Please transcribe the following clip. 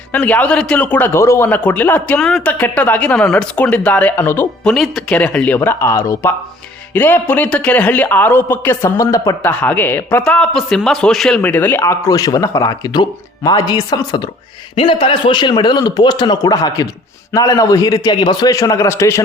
ನನಗೆ ಯಾವುದೇ ರೀತಿಯಲ್ಲೂ ಕೂಡ ಗೌರವವನ್ನು ಕೊಡಲಿಲ್ಲ, ಅತ್ಯಂತ ಕೆಟ್ಟದಾಗಿ ನನ್ನ ನಡೆಸ್ಕೊಂಡಿದ್ದಾರೆ ಅನ್ನೋದು ಪುನೀತ್ ಕೆರೆಹಳ್ಳಿಯವರ ಆರೋಪ. ಇದೇ ಪುನೀತ್ ಕೆರೆಹಳ್ಳಿ ಆರೋಪಕ್ಕೆ ಸಂಬಂಧಪಟ್ಟ ಹಾಗೆ ಪ್ರತಾಪ್ ಸಿಂಹ ಸೋಷಿಯಲ್ ಮೀಡಿಯಾದಲ್ಲಿ ಆಕ್ರೋಶವನ್ನು ಹೊರಹಾಕಿದ್ರು. ಮಾಜಿ ಸಂಸದರು ನಿನ್ನೆ ತಾನೇ ಸೋಷಿಯಲ್ ಮೀಡಿಯಾದಲ್ಲಿ ಒಂದು ಪೋಸ್ಟ್ ಅನ್ನು ಕೂಡ ಹಾಕಿದ್ರು. ನಾಳೆ ನಾವು ಈ ರೀತಿಯಾಗಿ ಬಸವೇಶ್ವರ ನಗರ ಸ್ಟೇಷನ್.